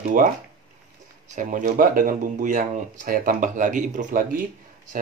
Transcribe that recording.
2. Saya mau coba dengan bumbu yang saya tambah lagi, improve lagi. Saya